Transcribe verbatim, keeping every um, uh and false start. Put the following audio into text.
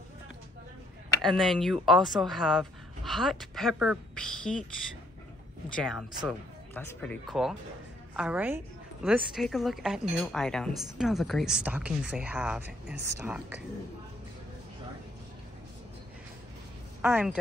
And then you also have hot pepper peach jam. So that's pretty cool. All right, let's take a look at new items. Look at all the great stockings they have in stock. I'm